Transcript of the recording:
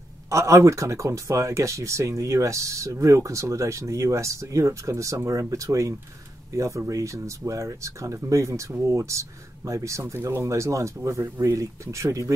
I would kind of quantify it. I guess you've seen the US, real consolidation in the US, Europe's kind of somewhere in between the other regions where it's kind of moving towards maybe something along those lines, but whether it really can truly